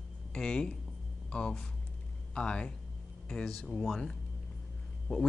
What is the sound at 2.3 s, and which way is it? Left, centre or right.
Speech, centre.